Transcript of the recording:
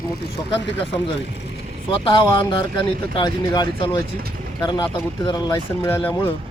मोठी शोकांतिका समजावी. स्वतः वाहनधारकांनी इथं काळजीने गाडी चालवायची, कारण आता गुत्तेदाराला लायसन मिळाल्यामुळं.